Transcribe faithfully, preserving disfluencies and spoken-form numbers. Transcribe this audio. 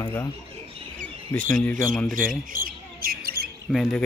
का विष्णु जी का मंदिर है। मेले का।